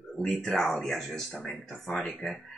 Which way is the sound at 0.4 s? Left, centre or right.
Centre.